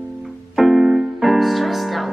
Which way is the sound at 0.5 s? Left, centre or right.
Centre.